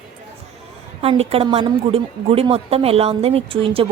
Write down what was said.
And ఇక్కడ మనం గుడి మొత్తం ఎలా ఉందో మీకు.